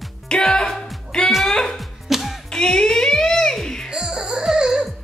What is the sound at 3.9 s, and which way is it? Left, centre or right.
Music, centre.